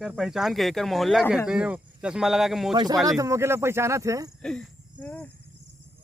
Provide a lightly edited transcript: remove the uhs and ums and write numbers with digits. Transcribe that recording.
पहचान के एकर मोहल्ला के तो चश्मा लगा के मुंह छुपा ली। मोकेला पहचाना थे।